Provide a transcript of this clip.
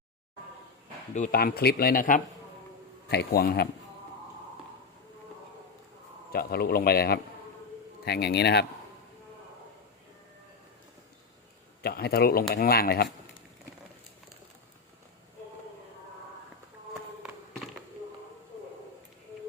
ดูตามคลิปเลยนะครับ ไขควงครับ เจาะทะลุลงไปเลยครับ แทงอย่างนี้นะครับ เจาะให้ทะลุลงไปข้างล่างเลยครับ